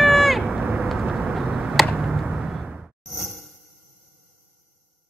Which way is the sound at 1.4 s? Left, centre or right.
Centre.